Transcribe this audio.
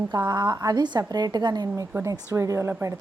ఇంకా అది సపరేట్గా నేను మీకు నెక్స్ట్ వీడియోలో పెడతాను.